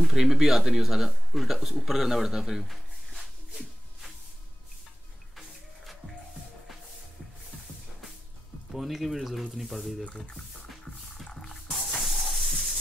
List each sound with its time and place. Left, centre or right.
0.0 s speech: centre
3.2 s shuffle: centre
8.7 s speech: centre
11.2 s music: centre
11.7 s hiss: centre